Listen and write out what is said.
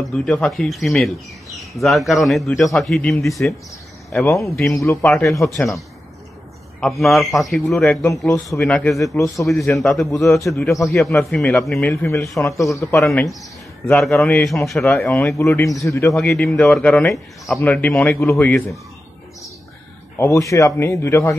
দুইটা পাখি ফিমেল, যার কারণে দুইটা পাখি ডিম দিছে এবং ডিমগুলো পার্টেল হচ্ছে না। আপনার পাখিগুলোর একদম ক্লোজ ছবি, নাকে যে ক্লোজ ছবি দিয়েছেন তাতে বোঝা যাচ্ছে দুইটা পাখি আপনার ফিমেল, আপনি মেল ফিমেল শনাক্ত করতে পারেন নাই, যার কারণে এই সমস্যাটা। অনেকগুলো ডিম দিছে, দুইটা পাখি ডিম দেওয়ার কারণে আপনার ডিম অনেকগুলো হয়ে গেছে। অবশ্যই আপনি দুইটা পাখি।